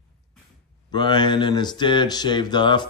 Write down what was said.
Brian and his dad shaved off.